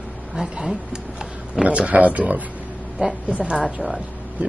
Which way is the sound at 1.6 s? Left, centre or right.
Right.